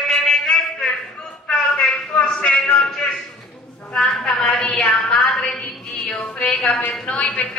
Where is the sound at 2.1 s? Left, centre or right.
Left.